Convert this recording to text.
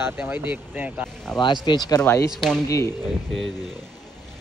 आते हैं भाई, देखते हैं। आवाज़ तेज कर भाई इस फोन की। भाई तेज ही है।